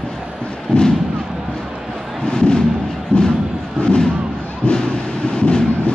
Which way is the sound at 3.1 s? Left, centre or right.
Left.